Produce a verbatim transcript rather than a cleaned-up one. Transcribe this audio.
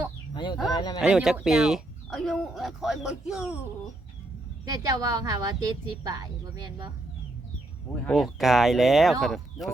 อายุเท่าไหรแล้วแม่ อายุจักปี อายุคอยบ่จื้อ แต่เจ้าว่าค่ะว่าเจ็ดสิบปลายบ่แม่นบ่ โอ้กายแล้วครับ